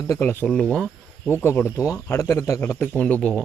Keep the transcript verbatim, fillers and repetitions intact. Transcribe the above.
கருத்துக்களை சொல்லுவோம், ஊக்கப்படுத்துவோம், அடுத்தடுத்த கட்டத்துக்கு கொண்டு போவோம்.